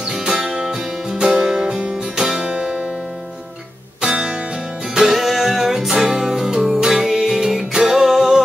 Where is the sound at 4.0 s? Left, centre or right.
Right.